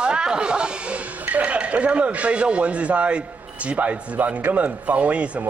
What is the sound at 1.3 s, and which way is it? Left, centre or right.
Speech, right.